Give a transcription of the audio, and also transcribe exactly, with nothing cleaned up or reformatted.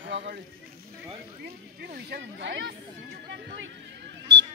अगाडि। तिन तिन हुइसेल हुन्छ है।